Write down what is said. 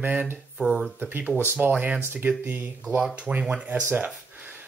For the people with small hands to get the Glock 21 SF.